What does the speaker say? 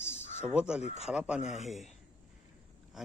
सभोवताली खारा पाणी आहे.